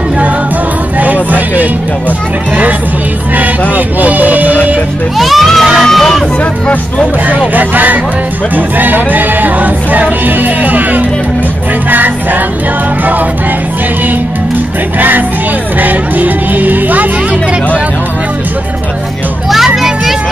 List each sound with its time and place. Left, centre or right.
0.9 s music: right
3.7 s music: right
5.1 s speech: centre
7.2 s music: right
15.0 s music: right
19.5 s children playing: centre